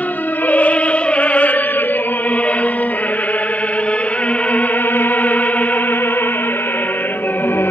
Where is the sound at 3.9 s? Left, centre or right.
Left.